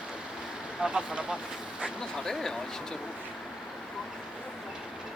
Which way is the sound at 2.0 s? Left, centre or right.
Centre.